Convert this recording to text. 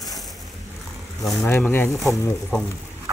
Dòng này mà nghe những phòng ngủ phòng.